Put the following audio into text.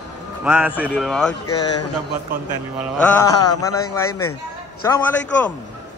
Masih di rumah. Oke. Udah buat konten di malam. Ah, mana yang lain nih? Assalamualaikum.